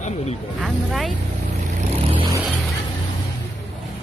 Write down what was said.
Aanrijdt.